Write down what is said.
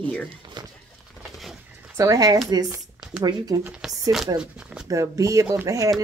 Here. So it has this where you can sit the bib of the hat.